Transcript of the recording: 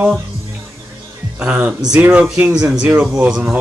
Zero kings and 0 bulls in the whole.